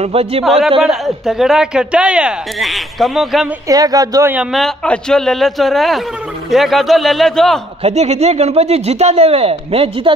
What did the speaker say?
गणपत जी बहुत अरे पण तगड़ा। तगड़ा कटा है, कमो कम एक आधो या में अच्छो ले ले तो रे, एक आधो ले ले तो। खदी खदी गणपत जी जीता देवे, मैं जीता।